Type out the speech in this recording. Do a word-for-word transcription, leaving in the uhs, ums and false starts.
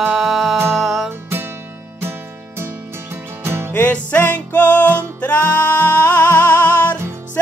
Es encontrar.